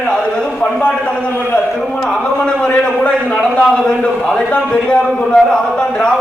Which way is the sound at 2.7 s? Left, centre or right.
Centre.